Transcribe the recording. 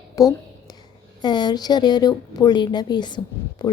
ഉപ്പും ഒരു ചെറിയൊരു പുളിയുടെ പീസും.